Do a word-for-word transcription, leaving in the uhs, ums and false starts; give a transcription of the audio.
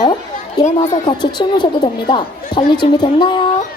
일어나서 같이 춤을 춰도 됩니다. 달릴 준비 됐나요?